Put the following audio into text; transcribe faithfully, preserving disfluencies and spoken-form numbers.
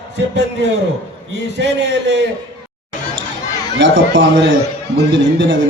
ಸಿಬ್ಬಂದಿಯವರು ಈ ಸೇನೆಯಲ್ಲಿ. ಯಾಕಪ್ಪ ಅಂದರೆ ಮುಂದಿನ ಹಿಂದಿನ ದಿನ.